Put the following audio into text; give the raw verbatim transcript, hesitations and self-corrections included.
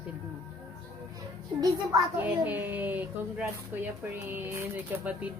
Kapatid mo. Hindi si Pato yun. Yay! Congrats, Kuya Prince. May kapatid.